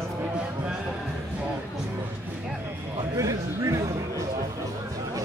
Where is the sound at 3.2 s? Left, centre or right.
Right.